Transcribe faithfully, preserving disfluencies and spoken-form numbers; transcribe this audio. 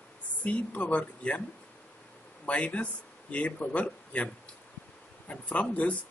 C power n minus A power n. And from this,